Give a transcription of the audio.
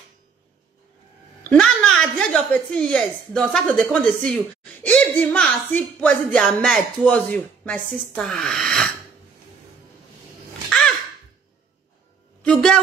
Now, at the age of 18 years, dem start to dey come dey see you. If the man still poison their mind towards you, my sister, ah, you get.